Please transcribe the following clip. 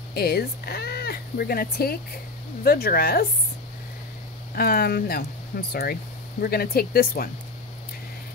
Is we're going to take the dress. No, I'm sorry. We're going to take this one.